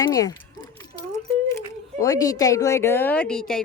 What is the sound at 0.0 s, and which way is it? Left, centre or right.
Speech, centre.